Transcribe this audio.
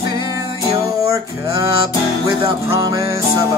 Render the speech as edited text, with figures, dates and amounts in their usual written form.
Fill your cup with a promise of a